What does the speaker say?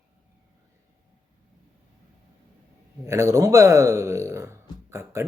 எனக்கு ரொம்ப.